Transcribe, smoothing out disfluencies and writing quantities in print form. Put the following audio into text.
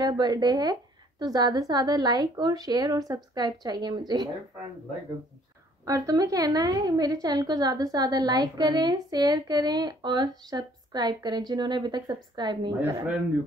मेरा बर्थडे है तो ज़्यादा से ज़्यादा लाइक और शेयर और सब्सक्राइब चाहिए मुझे। और तुम्हें कहना है मेरे चैनल को ज़्यादा से ज़्यादा लाइक करें, शेयर करें और सब्सक्राइब करें जिन्होंने अभी तक सब्सक्राइब नहीं करा।